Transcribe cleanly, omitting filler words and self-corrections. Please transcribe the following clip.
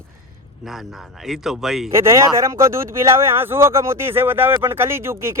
ના ના ના, એ તો ભાઈ કે દયા ધર્મ કો દૂધ પિલાવે, આંસુઓ કા મોતી સે વધાવે, પણ કલીયુગ કી.